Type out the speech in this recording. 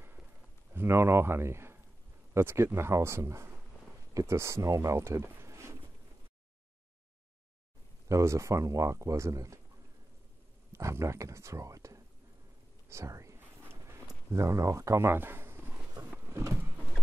No, no, honey. Let's get in the house and get the snow melted. That was a fun walk, wasn't it? I'm not going to throw it. Sorry. No, no, come on.